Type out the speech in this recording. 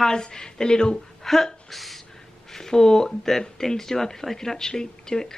Has the little hooks for the thing to do up, if I could actually do it.